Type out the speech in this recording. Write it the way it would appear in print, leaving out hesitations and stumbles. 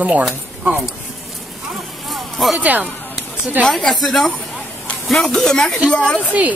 The morning. Oh. Sit down. Sit down. I ain't got to sit down. Man, I'm good, man. I can do all that.